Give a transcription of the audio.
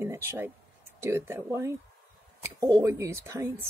In that shape, do it that way, or use paints.